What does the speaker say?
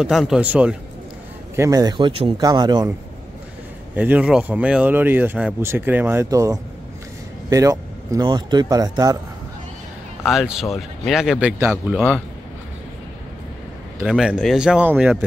Tanto el sol que me dejó hecho un camarón. El de un rojo medio dolorido, ya me puse crema de todo, pero no estoy para estar al sol. Mirá qué espectáculo, ¿eh? Tremendo. Y allá vamos a mirar el